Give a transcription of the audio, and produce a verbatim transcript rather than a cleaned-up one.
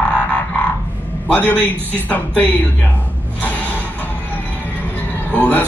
What do you mean, system failure? Oh, that's